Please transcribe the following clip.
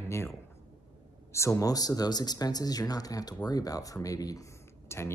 new. So most of those expenses you're not gonna have to worry about for maybe 10